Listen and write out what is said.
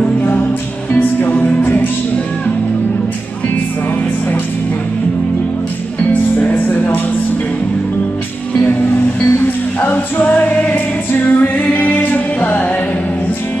It's going patiently. It's all the same to me. It's face it on the screen. Yeah. I'm trying to realize.